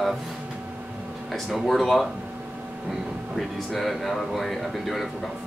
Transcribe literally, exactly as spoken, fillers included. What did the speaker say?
Uh, I snowboard a lot. I'm pretty decent at it now. I've only I've been doing it for about